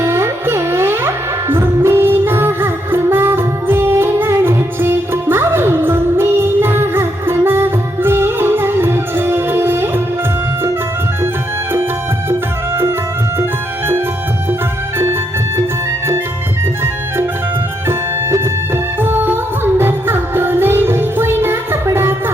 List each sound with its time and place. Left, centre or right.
0.0 s music: right
12.3 s music: right
17.8 s music: right